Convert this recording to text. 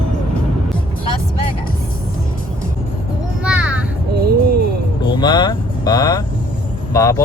라스베가스. 로마. 오. 로마, 마, 마법.